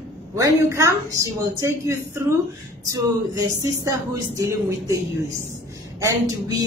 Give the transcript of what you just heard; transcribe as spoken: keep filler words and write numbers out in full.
When you come, she will take you through to the sister who is dealing with the youth. And we